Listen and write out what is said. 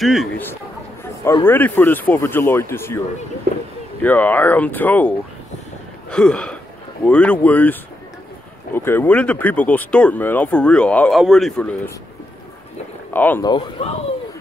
Jeez, I'm ready for this 4th of July this year. Yeah, I am too. Well, anyways, okay, when did the people go start, man? I'm for real. I'm ready for this. I don't know.